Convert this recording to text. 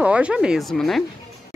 Loja mesmo, né?